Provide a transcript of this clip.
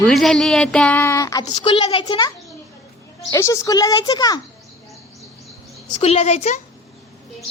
झाली आता. आता स्कूलला जायचं ना यशू? स्कूलला जायचं का? स्कूलला जायचं?